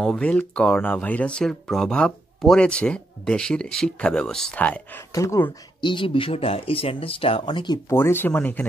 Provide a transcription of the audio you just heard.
Novel corona ভাইরাসের প্রভাব পড়েছে দেশের শিক্ষা ব্যবস্থায়। খেয়াল করুন, এই যে বিষয়টা, এই সেন্টেন্সটা অনেকেই পড়েছে মানে এখানে।